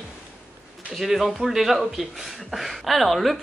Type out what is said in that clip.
J'ai des ampoules déjà au pied. Alors, le